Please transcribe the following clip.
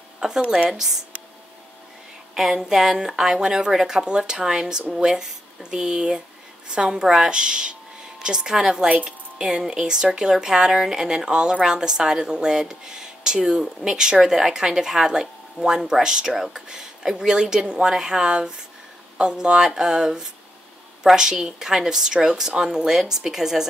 of the lids, and then I went over it a couple of times with the foam brush, just kind of like in a circular pattern and then all around the side of the lid to make sure that I kind of had like one brush stroke. I really didn't want to have a lot of brushy kind of strokes on the lids because, as